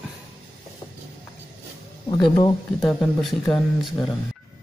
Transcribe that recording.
Oke bro, kita akan bersihkan sekarang.